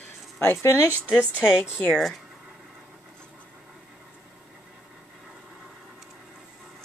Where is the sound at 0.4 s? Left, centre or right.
Left.